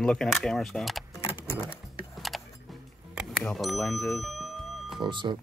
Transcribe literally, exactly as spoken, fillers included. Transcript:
Looking at camera stuff. Look at all the lenses. Close up.